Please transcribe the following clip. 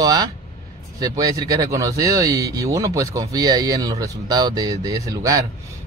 Se puede decir que es reconocido y uno pues confía ahí en los resultados de ese lugar.